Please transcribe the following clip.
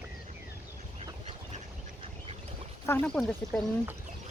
ฝั่งทางพุ้นก็สิเป็น